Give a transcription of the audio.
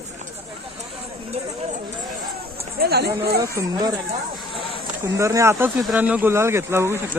मित्रांनो बघा, सुंदरने आताच मित्रांनो गुलाल घेतला, बघू शकता.